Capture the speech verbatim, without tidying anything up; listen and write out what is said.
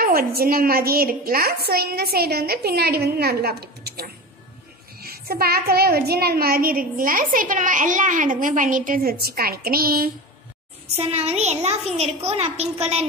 Original மாதிரியே இருக்கலாம். So இந்த சைடு வந்து பின்னாடி வந்து நல்லா அப்படி பிடிச்சிக்கலாம். ஸோ பார்க்கவே ஒரிஜினல் மாதிரி இருக்குல்ல. ஸோ இப்போ நம்ம எல்லா ஹேண்டுக்குமே பண்ணிட்டு வச்சு காணிக்கிறேன். ஸோ நான் வந்து எல்லா ஃபிங்கருக்கும் நான் பிங்க் கலர்.